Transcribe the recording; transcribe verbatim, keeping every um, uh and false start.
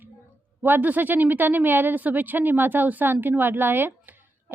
वाढदिवसाच्या निमित्ताने मिळालेल्या शुभेच्छांनी माझा उत्साह आणखीन वाढला आहे.